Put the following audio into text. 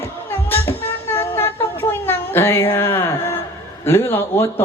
หนังรักนะนะนะต้องช่วยหนัง ไอ้ห่า หรือเราอั๊ว